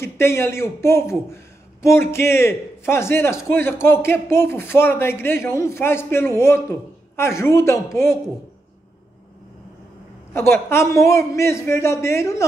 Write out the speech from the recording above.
Que tem ali o povo, porque fazer as coisas, qualquer povo fora da igreja, um faz pelo outro, ajuda um pouco. Agora, amor mesmo verdadeiro, não.